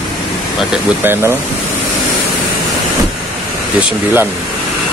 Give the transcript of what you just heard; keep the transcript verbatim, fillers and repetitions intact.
Pakai wood panel G sembilan.